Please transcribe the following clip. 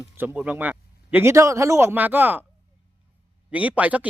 สมบูรณ์มากๆ อย่างนี้ถ้าลูกออกมาก็ อย่างนี้ปล่อยสักกี่